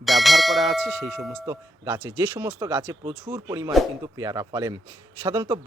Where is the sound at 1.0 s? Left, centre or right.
Centre.